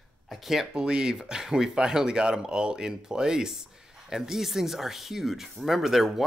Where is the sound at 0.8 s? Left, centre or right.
Right.